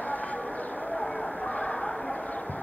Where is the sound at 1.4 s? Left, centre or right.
Left.